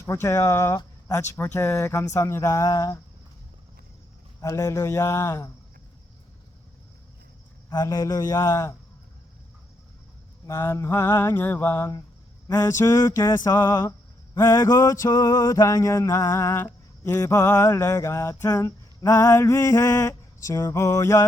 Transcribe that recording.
축복해요. 다 축복해. 감사합니다. 할렐루야. 할렐루야. 만왕의 왕 내 주께서 왜 고초당했나? 이 벌레 같은 날 위해 주보혈.